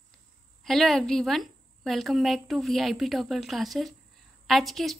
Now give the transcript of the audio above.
Hello everyone, welcome back to VIP topper classes. आज के इस